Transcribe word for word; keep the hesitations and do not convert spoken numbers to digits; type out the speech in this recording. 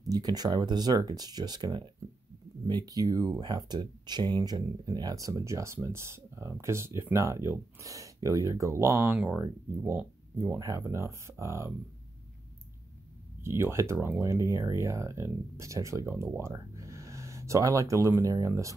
You can try with the Zerk. It's just gonna make you have to change and, and add some adjustments, because um, if not, you'll you'll either go long or you won't you won't have enough. Um, you'll hit the wrong landing area and potentially go in the water. So I like the Luminary on this.